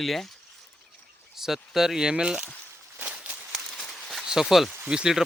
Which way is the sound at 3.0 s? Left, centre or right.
Right.